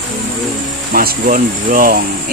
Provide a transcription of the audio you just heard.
Mas Gondrong.